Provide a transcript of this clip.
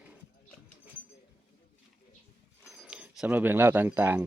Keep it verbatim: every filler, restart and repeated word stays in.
สำหรับเรื่องราวต่างๆ